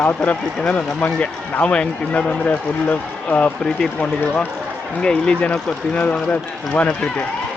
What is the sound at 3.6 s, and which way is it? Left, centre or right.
Speech, centre.